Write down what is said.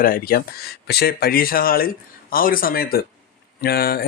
ആയിരിക്കാം. പക്ഷേ പരീക്ഷാ ഹാളിൽ ആ ഒരു സമയത്ത്.